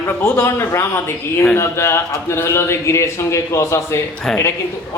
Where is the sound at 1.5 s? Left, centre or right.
Left.